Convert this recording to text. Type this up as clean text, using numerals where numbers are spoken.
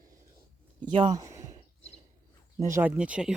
Я не жадничаю.